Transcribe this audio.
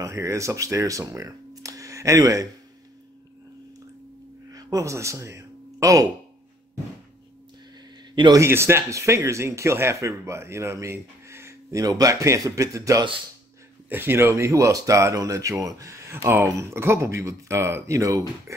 Here. It's upstairs somewhere. Anyway, what was I saying? Oh, you know, he can snap his fingers and he can kill half everybody. You know what I mean? You know, Black Panther bit the dust. You know what I mean? Who else died on that joint? A couple people, you know,